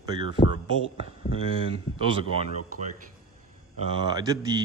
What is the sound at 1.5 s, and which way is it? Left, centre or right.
Speech, centre.